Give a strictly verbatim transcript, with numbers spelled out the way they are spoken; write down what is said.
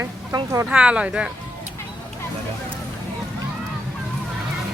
ต้องโชว์ท่าอร่อยด้วย